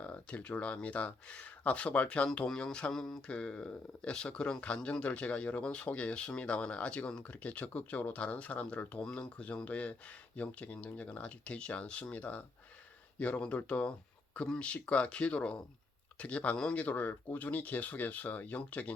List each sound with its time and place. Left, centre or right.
0.0 s speech: left